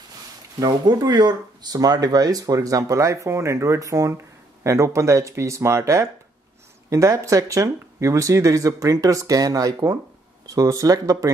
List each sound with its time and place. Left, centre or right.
0.6 s speech: right